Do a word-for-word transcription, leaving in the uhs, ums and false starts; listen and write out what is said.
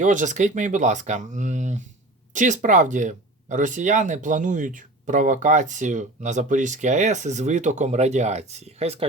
І отже, скажіть мені, будь ласка, чи справді росіяни планують провокацію на Запорізькій АЕС з витоком радіації? Хай скажуть.